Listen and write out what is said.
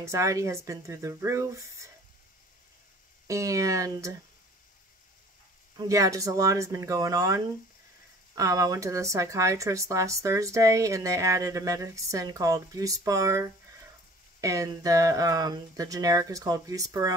Anxiety has been through the roof, and yeah, just a lot has been going on. I went to the psychiatrist last Thursday, and they added a medicine called Buspar, and the generic is called Buspirone.